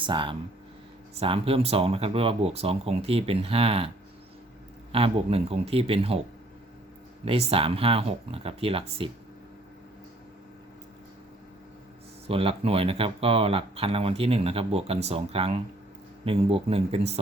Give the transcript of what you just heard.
3 3 เพิ่ม 2 นะครับเรียกว่าบวก 2 คงที่เป็น 5 5 บวก 1 คงที่เป็น 6 ได้ 3 5 6 นะครับที่หลัก 10 ส่วนหลักหน่วยนะครับ ก็หลักพันรางวัลที่ 1 นะครับ บวกกัน 2 ครั้ง 1 บวก 1 เป็น